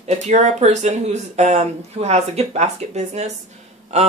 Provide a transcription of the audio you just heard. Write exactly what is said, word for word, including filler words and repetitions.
If you're a person who's um, who has a gift basket business,